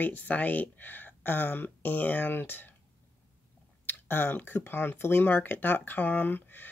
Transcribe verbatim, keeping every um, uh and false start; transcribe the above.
Site, um, and um, coupon flea market dot com.